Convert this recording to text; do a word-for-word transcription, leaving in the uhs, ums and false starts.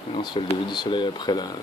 On se fait le lever du soleil après la.